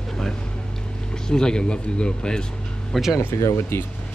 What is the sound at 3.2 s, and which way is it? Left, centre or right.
Speech, left.